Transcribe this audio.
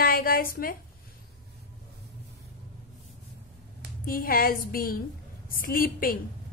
आएगा इसमें, he has been sleeping.